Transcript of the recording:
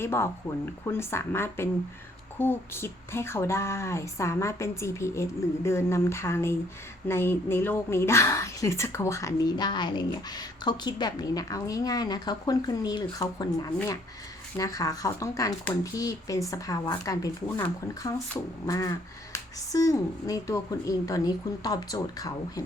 บอกคุณ คุณสามารถเป็นคู่คิดให้เขาได้ สามารถเป็น GPS หรือเดินนำทางในโลกนี้ได้ หรือจักรวาลนี้ได้อะไรเงี้ยเขาคิดแบบนี้นะ เอาง่ายๆนะเขาคนคนนี้หรือเขาคนนั้นเนี่ย นะคะ เขาต้องการคนที่เป็นสภาวะการเป็นผู้นำค่อนข้างสูงมาก ซึ่งในตัวคุณเองตอนนี้คุณตอบโจทย์เขาเห็น